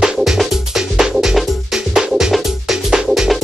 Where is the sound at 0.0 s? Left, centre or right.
Centre.